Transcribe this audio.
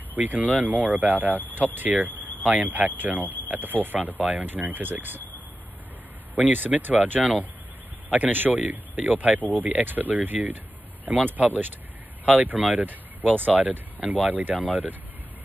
Where you can learn more about our top-tier, high-impact journal at the forefront of bioengineering physics. When you submit to our journal, I can assure you that your paper will be expertly reviewed and, once published, highly promoted, well-cited, and widely downloaded.